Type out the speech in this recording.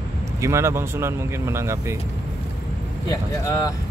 Gimana Bang Sunan mungkin menanggapi? Ya.